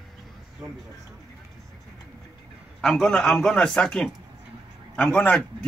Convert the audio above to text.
Don't do that, sir. I'm gonna sack him. I'm gonna.